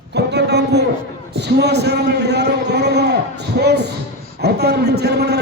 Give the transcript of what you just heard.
కొత్త కాపు శివసేన రెడ్డి గారు, గౌరవ sports authority chairman.